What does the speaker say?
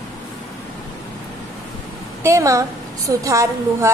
તેમાં સુથાર, લુહાર.